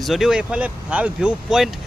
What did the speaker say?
যদিও এইফালে ভাল ভিউ পইণ্ট।